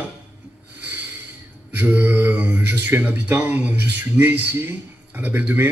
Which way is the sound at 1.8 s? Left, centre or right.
Right.